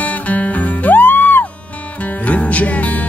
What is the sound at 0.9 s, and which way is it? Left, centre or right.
Music, left.